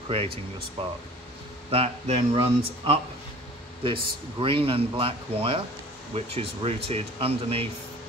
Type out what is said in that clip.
creating your spark. That then runs up this green and black wire, which is routed underneath.